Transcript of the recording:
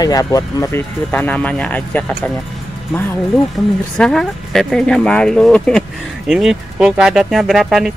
Ya buat mereview tanamannya aja katanya. Malu pemirsa, tetehnya malu. Ini polkadotnya berapa nih?